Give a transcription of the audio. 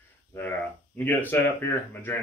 But let me get it set up here. I'm gonna drain.